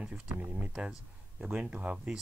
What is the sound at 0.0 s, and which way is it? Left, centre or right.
Speech, right.